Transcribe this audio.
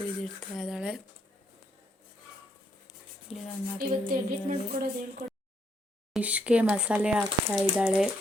ಇಡ್ತಾ ಇದ್ದಾಳೆ. ಇಲ್ಲಿ ನನ್ನ ಇವತ್ತು ಎಡಿಟ್ ಮಾಡ್ಕೊಡೋದು ಹೇಳ್ಕೊಡು. ಫಿಶ್ಗೆ ಮಸಾಲೆ ಹಾಕ್ತಾ ಇದ್ದಾಳೆ.